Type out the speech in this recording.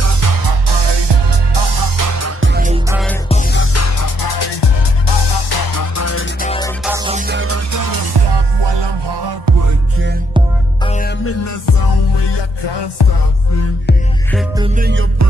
I'm never gonna stop while I'm hard working. I am in the zone where you can't stop me. Hitting in your.